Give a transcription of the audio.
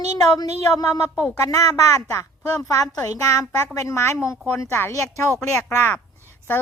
นิยมเอามาปลูกกันหน้าบ้านจ้ะเพิ่มความสวยงามแป๊กเป็นไม้มงคลจ้ะเรียกโชคเรียกลาภ